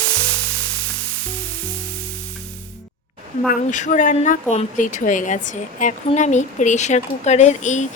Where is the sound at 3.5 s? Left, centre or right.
Left.